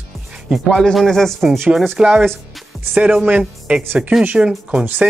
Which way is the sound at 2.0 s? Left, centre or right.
Right.